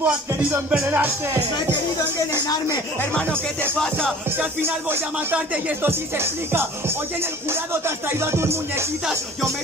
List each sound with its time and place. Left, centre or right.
0.0 s music: centre
5.9 s music: right
7.7 s music: right